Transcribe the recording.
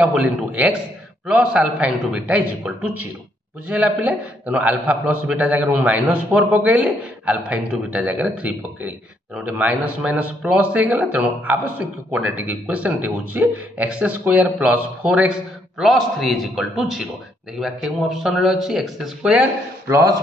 Whole into x plus alpha into beta is equal to 0. ବୁଝିହେଲା ପିଲେ? ତେଣୁ ଆଲଫା plus beta ଜାଗାରେ ମୁଁ -4 ପକେଇଲି, ଆଲଫା ଇଣ୍ଟୁ ବିଟା ଜାଗାରେ 3 ପକେଇଲି। ତେଣୁ ଗୋଟେ minus minus plus ହେଇଗଲା। ତେଣୁ ଆବଶ୍ୟକୀୟ କ୍ୱାଡ୍ରାଟିକ୍ ଇକ୍ୱେସନ୍ଟି ହେଉଛି x square plus 4x plus 3 is equal to 0. ଦେଖିବା କେଉଁ ଅପସନ୍ରେ ଅଛି। X square plus.